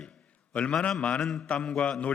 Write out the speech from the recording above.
얼마나 많은 땀과 노력.